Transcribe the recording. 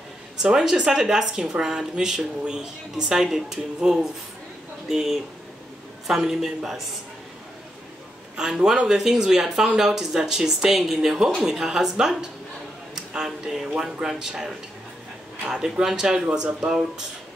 So when she started asking for an admission, we decided to involve the family members. And one of the things we had found out is that she's staying in the home with her husband and one grandchild. The grandchild was about